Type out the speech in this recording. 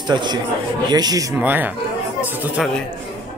Stačí. Ježišmarja, co to tady?